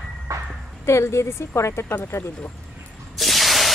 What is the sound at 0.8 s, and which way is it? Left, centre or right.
A woman's voice, left.